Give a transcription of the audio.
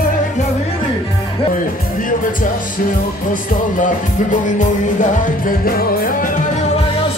I ove čaše oko stola, drugovi moji dajte njoj.